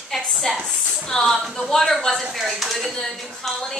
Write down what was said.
Excess. The water wasn't very good in the new colony.